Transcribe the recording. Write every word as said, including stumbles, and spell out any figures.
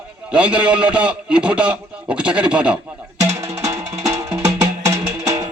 రవీంద్ర గౌడ్ నోట ఈ పూట ఒక చక్కటి పాట.